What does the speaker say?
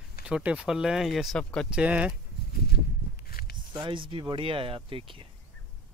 छोटे फल हैं, ये सब कच्चे हैं। साइज भी बढ़िया है, आप देखिए।